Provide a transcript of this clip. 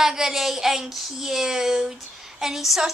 Snuggly and cute. And he's so